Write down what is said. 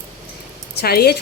ছাড়িয়ে।